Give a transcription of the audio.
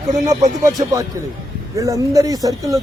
ఇక్కడున్న ప్రతిపక్ష పార్టీలు వీళ్ళందరి సర్కిల్లో.